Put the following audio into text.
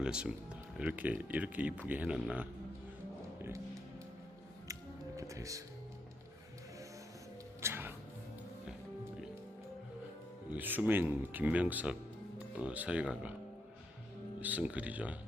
놀랐습니다. 이렇게 이쁘게 해놨나. 예. 이렇게 돼 있어요. 자, 예. 수민 김명석 서예가가 쓴 글이죠.